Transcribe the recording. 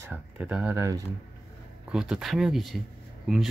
참 대단하다 요즘. 그것도 탐욕이지. 음주.